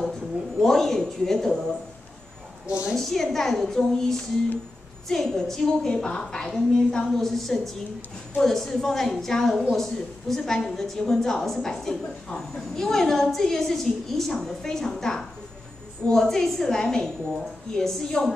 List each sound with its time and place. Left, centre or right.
0.0 s speech: centre
3.0 s a woman's voice: centre